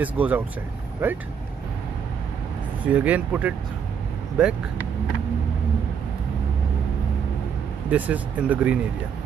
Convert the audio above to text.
This goes outside, right? If you again put it back, this is in the green area.